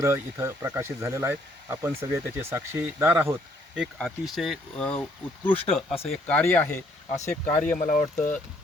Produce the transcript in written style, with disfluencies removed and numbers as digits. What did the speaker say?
इथं प्रकाशित झालेला आहे. आपण सगळे त्याचे साक्षीदार आहोत. एक अतिशय उत्कृष्ट असं एक कार्य आहे. असे कार्य मला वाटतं.